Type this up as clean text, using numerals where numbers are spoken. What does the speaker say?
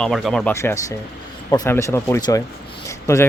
আমার বাসায় আসে, ওর ফ্যামিলির সাথে আমার পরিচয়। তো যাই।